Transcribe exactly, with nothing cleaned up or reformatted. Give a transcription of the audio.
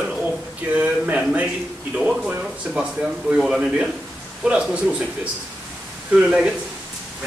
Och med mig idag har jag Sebastian Loyola Nydén och Rasmus Rosenqvist. Hur är läget?